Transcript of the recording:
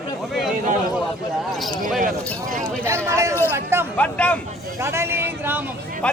மேல்மலையனூர் வட்டம் வட்டம் கடலி கிராமம்.